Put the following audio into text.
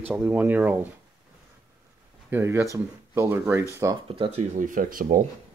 It's only 1 year old. You know, you got some builder grade stuff, but that's easily fixable.